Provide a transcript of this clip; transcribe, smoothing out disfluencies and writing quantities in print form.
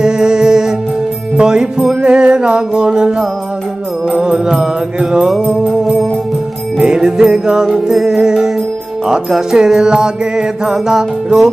ওই ফুলের আগুন লাগলো লাগলো নীল দিগন্তে, আকাশের লাগে ধাঁধা।